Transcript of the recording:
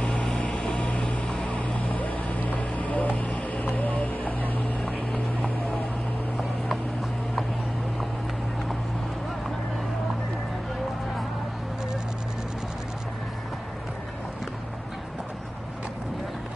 (no speech)